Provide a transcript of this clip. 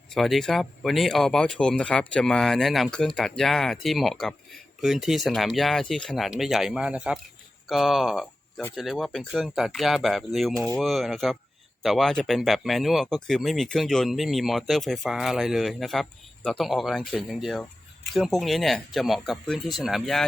สวัสดีครับ วันนี้ All About Home นะครับจะมาแนะนำเครื่องตัดหญ้าที่เหมาะกับพื้นที่สนามหญ้าที่ขนาดไม่ใหญ่มากนะครับ ก็เราจะเรียกว่าเป็นเครื่องตัดหญ้าแบบ Reel Mower นะครับ แต่ว่าจะเป็นแบบ manual ก็คือไม่มีเครื่องยนต์ไม่มีมอเตอร์ไฟฟ้าอะไรเลยนะครับ เราต้องออกแรงเข็นอย่างเดียว เครื่องพวกนี้เนี่ยจะเหมาะกับพื้นที่สนามหญ้า